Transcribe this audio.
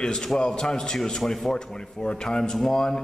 Is 12 times 2 is 24, 24 times 1